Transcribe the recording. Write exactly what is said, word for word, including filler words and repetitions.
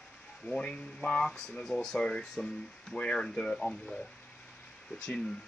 warning marks, and there's also some wear and dirt on the, the chin.